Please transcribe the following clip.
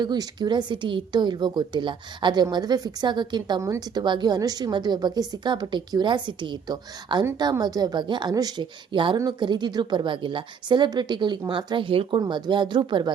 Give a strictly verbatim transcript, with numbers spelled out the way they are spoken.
ಇಷ್ಟು ಕ್ಯೂರಿಯಾಸಿಟಿ ಇತ್ತೋ ಇಲ್ವೋ ಗೊತ್ತಿಲ್ಲ, ಆದರೆ ಮದುವೆ ಫಿಕ್ಸ್ ಆಗೋಕ್ಕಿಂತ ಮುಂಚಿತವಾಗಿಯೂ ಅನುಶ್ರೀ ಮದುವೆ ಬಗ್ಗೆ ಸಿಕ್ಕಾಪಟ್ಟೆ ಕ್ಯೂರಿಯಾಸಿಟಿ ಇತ್ತು. ಅಂಥ ಮದುವೆ ಬಗ್ಗೆ ಅನುಶ್ರೀ ಯಾರನ್ನು ಕರೀದಿದ್ರೂ ಪರವಾಗಿಲ್ಲ, ಸೆಲೆಬ್ರಿಟಿಗಳಿಗೆ ಮಾತ್ರ ಹೇಳ್ಕೊಂಡು ಮದುವೆ ಆದರೂ ಪರವಾಗಿಲ್ಲ.